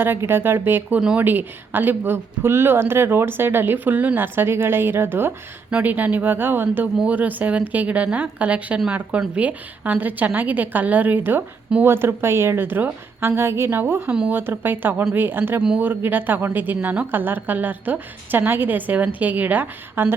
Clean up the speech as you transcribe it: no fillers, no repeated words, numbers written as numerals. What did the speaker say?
ಗಿಡಗಳು ಬೇಕು ನೋಡಿ. ಅಲ್ಲಿ ಫುಲ್ಲು ಅಂದರೆ ರೋಡ್ ಸೈಡಲ್ಲಿ ಫುಲ್ಲು ನರ್ಸರಿಗಳೇ ಇರೋದು ನೋಡಿ. ನಾನಿವಾಗ ಒಂದು 3 ಸೇವಂತಿಗೆ ಗಿಡನ ಕಲೆಕ್ಷನ್ ಮಾಡ್ಕೊಂಡ್ವಿ. ಅಂದರೆ ಚೆನ್ನಾಗಿದೆ ಕಲ್ಲರು ಇದು. 30 ರೂಪಾಯಿ ಹೇಳಿದ್ರು, ಹಾಗಾಗಿ ನಾವು 30 ರೂಪಾಯಿ ತೊಗೊಂಡ್ವಿ. ಅಂದರೆ 3 ಗಿಡ ತೊಗೊಂಡಿದ್ದೀನಿ ನಾನು, ಕಲರ್ ಕಲರ್ದು. ಚೆನ್ನಾಗಿದೆ ಸೇವಂತಿಗೆ ಗಿಡ. ಅಂದರೆ.